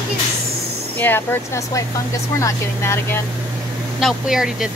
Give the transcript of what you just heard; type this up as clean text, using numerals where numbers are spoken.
Yeah, bird's nest white fungus. We're not getting that again. Nope, we already did.